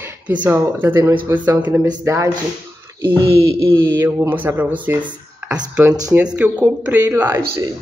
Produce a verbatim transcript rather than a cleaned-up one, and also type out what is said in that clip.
Pessoal, tá tendo uma exposição aqui na minha cidade e, e eu vou mostrar pra vocês as plantinhas que eu comprei lá, gente.